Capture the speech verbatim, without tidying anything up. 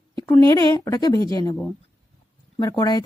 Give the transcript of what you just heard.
একটু নেড়ে ওটাকে ভেজে নেব। এবার কড়াইতে।